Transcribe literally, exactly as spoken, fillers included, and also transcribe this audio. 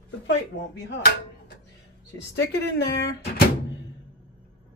The plate won't be hot. So you stick it in there.